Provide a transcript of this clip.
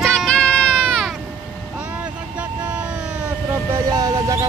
Sancaka. Ah, Sancaka, Surabaya, Sancaka.